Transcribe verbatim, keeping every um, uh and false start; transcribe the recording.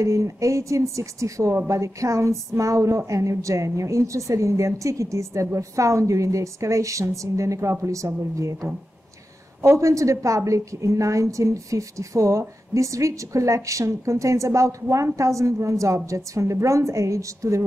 In eighteen sixty-four by the Counts Mauro and Eugenio, interested in the antiquities that were found during the excavations in the necropolis of Orvieto. Open to the public in nineteen fifty-four, this rich collection contains about one thousand bronze objects from the Bronze Age to the